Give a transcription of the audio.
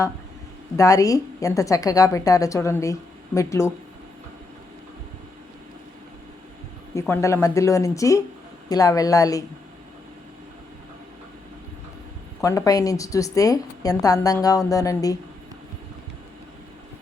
దారి ఎంత చక్కగా పెట్టారో చూడండి, మెట్లు. ఈ కొండల మధ్యలో నుంచి ఇలా వెళ్ళాలి. కొండపై నుంచి చూస్తే ఎంత అందంగా ఉందోనండి.